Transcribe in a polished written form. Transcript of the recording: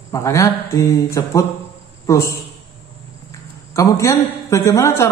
Makanya disebut plus. Kemudian bagaimana cara